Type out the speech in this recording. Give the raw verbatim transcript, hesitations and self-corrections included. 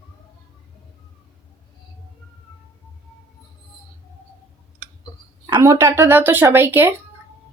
আম্মু টাটা দাও তো সবাইকে।